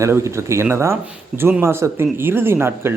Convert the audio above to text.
நிலவிக்கிட்டு இருக்கு. என்னதான் ஜூன் மாதத்தின் இறுதி நாட்கள்.